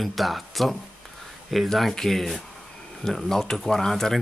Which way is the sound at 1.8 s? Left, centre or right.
Centre.